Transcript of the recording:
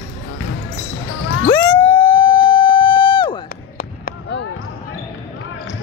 Woo! Oh.